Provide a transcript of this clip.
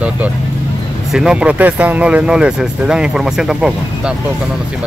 Doctor. Si no protestan, no les dan información tampoco. Tampoco no nos.